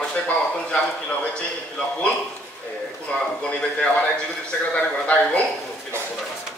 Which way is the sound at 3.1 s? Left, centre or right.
Centre.